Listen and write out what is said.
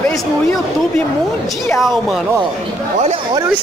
Vez no YouTube mundial, mano. Ó, olha o